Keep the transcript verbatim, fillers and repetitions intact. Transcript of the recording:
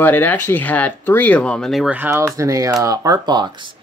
But it actually had three of them, and they were housed in a uh, art box.